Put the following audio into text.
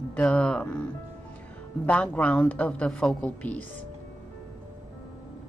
The background of the focal piece.